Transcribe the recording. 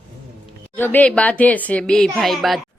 જો બે બાંધે છે, બે ભાઈ બાંધે.